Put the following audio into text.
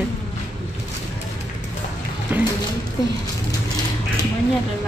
Mới nhà rồi.